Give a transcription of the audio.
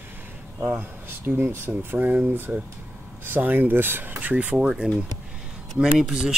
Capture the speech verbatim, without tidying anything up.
Uh, students and friends uh, signed this tree fort in many positions.